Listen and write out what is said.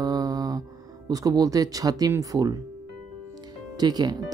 उसको बोलते हैं छतिम फूल, ठीक है।